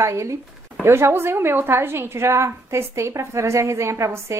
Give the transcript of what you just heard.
Ele. Eu já usei o meu, tá, gente? Eu já testei pra fazer a resenha pra vocês.